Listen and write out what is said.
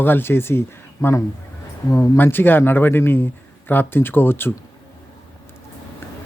యోగాలు చేసి మనం మంచిగా నడవడిని ప్రాప్తించుకోవచ్చు.